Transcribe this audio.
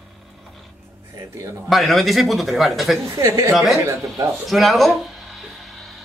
Tío, no. Vale, 96.3, vale, perfecto. No, a ver, ¿suena algo?